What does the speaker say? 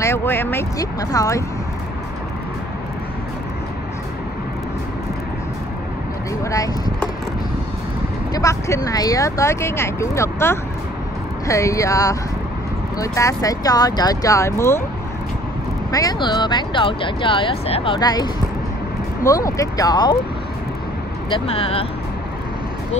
Leo của em mấy chiếc mà thôi. Rồi đi qua đây. Cái parking này á, tới cái ngày chủ nhật á thì người ta sẽ cho chợ trời mướn. Mấy cái người mà bán đồ chợ trời á sẽ vào đây mướn một cái chỗ để mà.